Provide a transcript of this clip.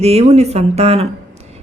దేవుని సంతానం.